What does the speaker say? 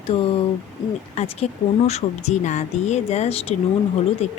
তো আজকে কোনো সবজি না দিয়ে জাস্ট নুন হলুদ একটু।